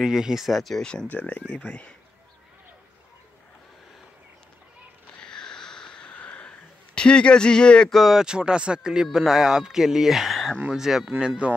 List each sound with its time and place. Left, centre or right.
0.0 s speech: centre
1.1 s speech: left
5.2 s a sound: centre
7.0 s speech: centre
7.9 s speech: centre
8.3 s speech: centre